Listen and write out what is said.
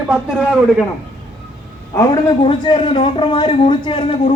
10 രൂപ കൊടുക്കണം. അവിടുന്ന് കുറിച്ചേരുന്ന ഡോക്ടർമാർ കുറിച്ചേരുന്ന.